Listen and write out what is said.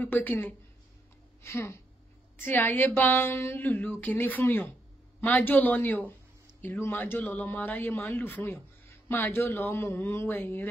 Wípé kí ni tí ayé bá ń lùlù kinní fún yàn, máa jó lọ ni o. Ìlú máa jó lọ lọmọ aráyé máa ń lù fún yàn, máa jó lọ ọmọ òun wẹ̀yìn rẹ̀.